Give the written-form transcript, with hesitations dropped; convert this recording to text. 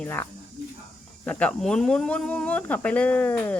นี่ละ แล้วก็หมุนหมุนหมุนหมุนหมุนเข้าไปเลย